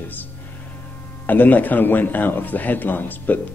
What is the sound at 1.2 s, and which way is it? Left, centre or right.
Speech, left.